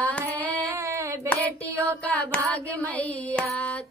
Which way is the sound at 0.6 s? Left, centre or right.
Right.